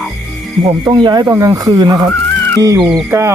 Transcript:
ผมต้องย้ายตอนกลางคืนนะครับ มีอยู่